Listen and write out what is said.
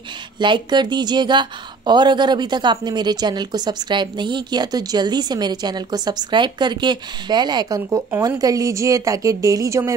Like कर दीजिएगा। और अगर अभी तक आपने मेरे चैनल को सब्सक्राइब नहीं किया तो जल्दी से मेरे चैनल को सब्सक्राइब करके बेल आइकन को ऑन कर लीजिए, ताकि डेली जो मैं